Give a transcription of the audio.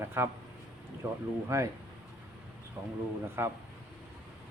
นะครับ เจาะรูให้2รูนะครับ